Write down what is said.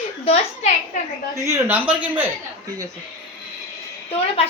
10টা, একটা না 10। তুই নাম্বার কিনবে? ঠিক আছে। তোমরা।